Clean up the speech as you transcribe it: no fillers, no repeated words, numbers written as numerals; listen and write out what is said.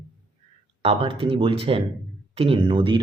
আবার তিনি বলছেন তিনি নদীর।